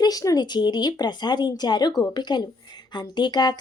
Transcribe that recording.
కృష్ణుని చేరి ప్రసాదించారు గోపికలు. అంతేకాక.